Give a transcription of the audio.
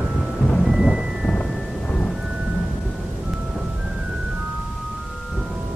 (no speech)